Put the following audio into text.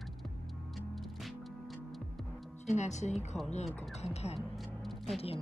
先来吃一口热狗，看看到底有。